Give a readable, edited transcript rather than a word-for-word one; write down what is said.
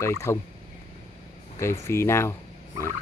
Cây thông, cây phi nao. Đấy.